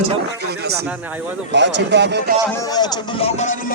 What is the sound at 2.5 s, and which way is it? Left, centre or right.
Speech, centre.